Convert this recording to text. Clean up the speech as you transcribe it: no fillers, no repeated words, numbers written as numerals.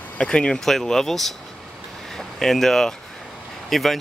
I couldn't even play the levels. And eventually